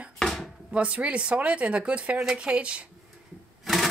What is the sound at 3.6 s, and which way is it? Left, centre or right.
Printer, centre.